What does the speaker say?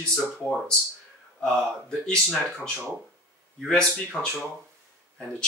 Supports the Ethernet control, USB control, and the